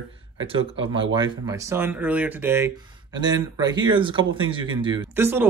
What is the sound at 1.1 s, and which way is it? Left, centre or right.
Speech, centre.